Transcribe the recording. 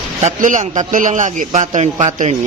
Tatlo lang lagi. Pattern, pattern.